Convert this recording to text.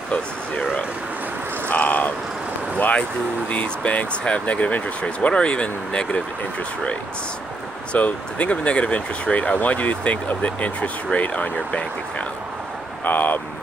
Close to zero. Why do these banks have negative interest rates? What are even negative interest rates? So to think of a negative interest rate, I want you to think of the interest rate on your bank account.